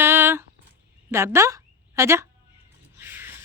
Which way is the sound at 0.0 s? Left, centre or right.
Centre.